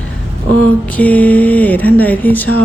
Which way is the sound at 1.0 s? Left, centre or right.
Centre.